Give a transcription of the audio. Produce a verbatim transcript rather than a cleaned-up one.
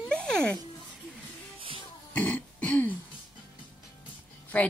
There. Fred.